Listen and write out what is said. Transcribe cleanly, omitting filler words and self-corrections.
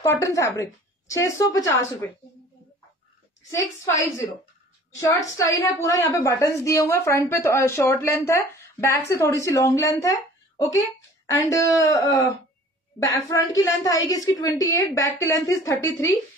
Cotton fabric, 650 रुपए, 650। Shirt style है पूरा, यहाँ पे बटन्स दिए हुए हैं, फ्रंट पे तो शॉर्ट लेंथ है, बैक से थोड़ी सी लॉन्ग लेंथ है। Okay, and back front की लेंथ आएगी इसकी 28, बैक की लेंथ is 33।